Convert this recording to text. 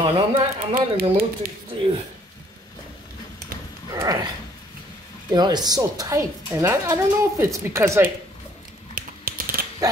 No, I'm not in the mood to you know, it's so tight. And I don't know if it's because I